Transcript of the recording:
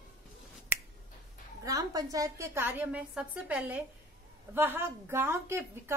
ग्राम पंचायत के कार्य में सबसे पहले वह गांव के विकास।